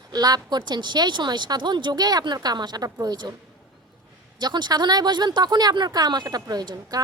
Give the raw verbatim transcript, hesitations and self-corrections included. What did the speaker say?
লাভ করছেন, সেই সময় সাধন যোগেই আপনার কাম আসাটা প্রয়োজন। যখন সাধনায় বসবেন তখনই আপনার কাম আসাটা প্রয়োজন। কাম।